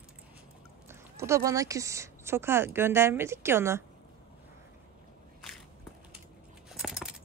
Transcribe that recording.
Bu da bana küs. Sokağa göndermedik ki onu.